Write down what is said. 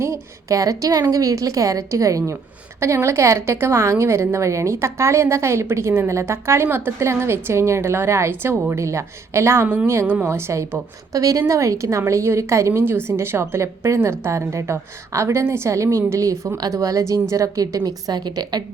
Carrot വേണമെങ്കിൽ വീട്ടിൽ carrot കഴിഞ്ഞു. അപ്പോൾ ഞങ്ങൾ ക്യാരറ്റൊക്കെ വാങ്ങി വരുന്ന വഴിയാണ് ഈ തക്കാളി എന്താ കയ്യിൽ പിടിക്കുന്നതെന്നല്ല, തക്കാളി മൊത്തത്തിൽ അങ്ങ് വെച്ച് കഴിഞ്ഞാൽ ഒരാഴ്ച ഓടില്ല, എല്ലാം അമുങ്ങി അങ്ങ് മോശമായി പോകും. അപ്പോൾ വരുന്ന വഴിക്ക് നമ്മൾ ഈ ഒരു കരിമീൻ ജ്യൂസിന്റെ ഷോപ്പിൽ എപ്പോഴും നിർത്താറുണ്ട് കേട്ടോ. അവിടെ എന്ന് വെച്ചാൽ മിൻറ്റ് ലീഫും അതുപോലെ ജിഞ്ചറൊക്കെ ഇട്ട് മിക്സ് ആക്കിയിട്ട്.